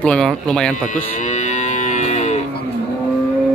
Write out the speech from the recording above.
Lumayan bagus.